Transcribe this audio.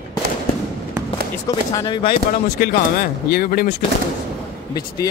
इसको बिछाना भी भाई बड़ा मुश्किल काम है, ये भी बड़ी मुश्किल से बिछती है।